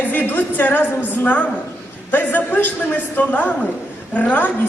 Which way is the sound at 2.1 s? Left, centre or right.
Left.